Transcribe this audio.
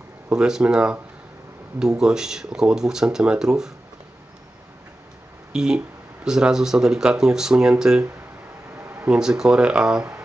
Powiedzmy na długość około 2 cm. I zraz został delikatnie wsunięty między korę a